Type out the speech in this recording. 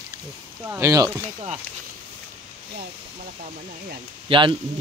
Ito ah, Ayun ho. bundok na ito ah. Yan, malakaman na, yan. Yan.